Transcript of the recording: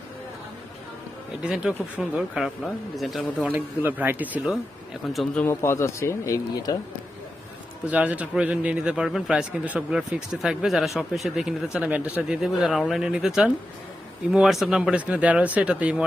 এই ডিজাইনটাও খুব সুন্দর, খারাপ না। ডিজাইনটার মধ্যে অনেকগুলো ভ্যারাইটি ছিল, এখন জমজমও পাওয়া যাচ্ছে এই ইয়েটা। তো যার যেটা প্রয়োজন নিয়ে নিতে পারবেন। প্রাইস কিন্তু সবগুলোর ফিক্সড থাকবে। যারা শপে এসে দেখে নিতে চান, আমি অ্যাড্রেসটা দিয়ে দেবো। যারা অনলাইনে নিতে চান, imo WhatsApp number স্ক্রিনে দেওয়া রয়েছে, এটাতে ইমো।